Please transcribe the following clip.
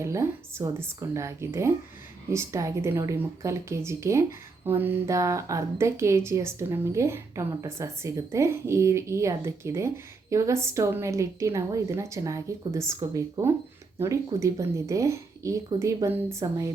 ಎಲ್ಲ ಶೋಧಿಸ್ಕೊಂಡಾಗಿದೆ. ಇಷ್ಟಾಗಿದೆ ನೋಡಿ. 3/4 ಕೆಜಿಗೆ ಒಂದು ಅರ್ಧ ಕೆಜಿಯಷ್ಟು ನಮಗೆ ಟೊಮೊಟೊ ಸಾಸ್ ಸಿಗುತ್ತೆ. ಈ ಅದಕ್ಕಿದೆ. ಇವಾಗ ಸ್ಟವ್ ಮೇಲೆ ಇಟ್ಟು ನಾವು ಇದನ್ನು ಚೆನ್ನಾಗಿ ಕುದಿಸ್ಕೋಬೇಕು. ನೋಡಿ, ಕುದಿ ಬಂದಿದೆ. ಈ ಕುದಿ ಬಂದ ಸಮಯ.